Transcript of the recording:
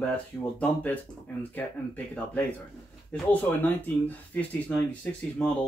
Bed, you will dump it and pick it up later. It's also a 1950s, 1960s model.